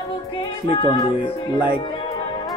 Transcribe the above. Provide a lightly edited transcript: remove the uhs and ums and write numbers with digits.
Click on the like.